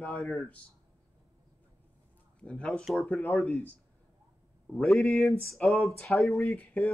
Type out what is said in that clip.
Niners. And how short printed are these? Radiance of Tyreek Hill.